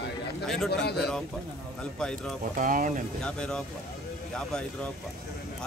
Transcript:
540 రూపాయలు, 45 రూపాయలు, 50 రూపాయలు, 55 రూపాయలు.